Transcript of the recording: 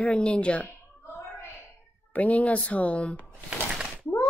Her ninja, bringing us home.